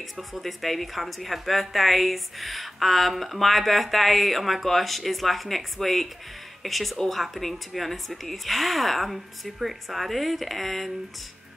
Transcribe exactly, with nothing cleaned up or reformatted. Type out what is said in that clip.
Before this baby comes, we have birthdays. Um, my birthday, oh my gosh, is like next week. It's just all happening, to be honest with you. Yeah, I'm super excited and